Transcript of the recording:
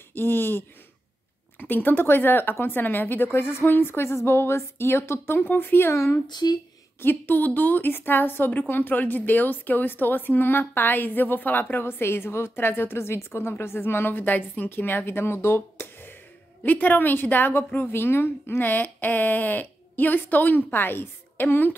E tem tanta coisa acontecendo na minha vida, coisas ruins, coisas boas, e eu tô tão confiante que tudo está sob o controle de Deus, que eu estou, assim, numa paz. Eu vou falar pra vocês, eu vou trazer outros vídeos contando pra vocês uma novidade, assim, que minha vida mudou literalmente da água pro vinho, né? E eu estou em paz. É muito